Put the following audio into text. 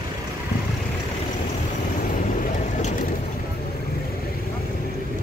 (no speech)